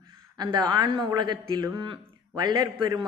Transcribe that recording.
அந்த ஆன்ம உலகத்திலும் வள்ளற்.